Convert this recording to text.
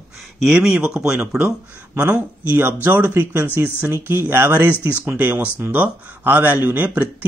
ఏమీ ఇవ్వకపోయినప్పుడు మనం ఈ అబ్జర్వ్డ్ ఫ్రీక్వెన్సీస్కి యావరేజ్ తీసుకుంటే ఏమొస్తుందో ఆ వాల్యూనే ప్రతి